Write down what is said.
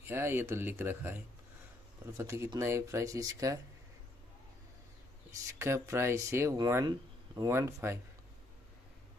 क्या ये तो लिख रखा है, पर पता कितना है प्राइस इसका। इसका प्राइस है 115।